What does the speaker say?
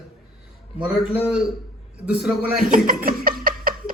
मला वाटलं दुसरं कोण आहे.